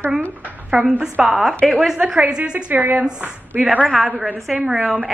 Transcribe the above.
From the spa. It was the craziest experience we've ever had. We were in the same room.